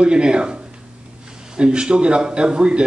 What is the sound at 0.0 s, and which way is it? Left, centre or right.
Speech, right.